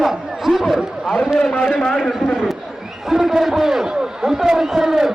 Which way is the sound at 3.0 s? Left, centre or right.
Centre.